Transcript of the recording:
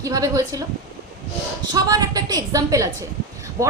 কিভাবে হয়েছিল? সবার একটা একটা এক্সাম্পল আছে।